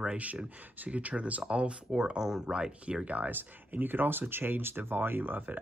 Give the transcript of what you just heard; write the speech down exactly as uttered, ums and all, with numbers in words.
So you can turn this off or on right here, guys. And you could also change the volume of it.